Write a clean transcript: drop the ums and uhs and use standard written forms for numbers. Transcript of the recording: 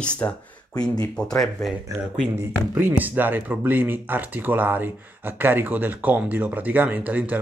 Quindi potrebbe quindi in primis dare problemi articolari a carico del condilo praticamente all'interno.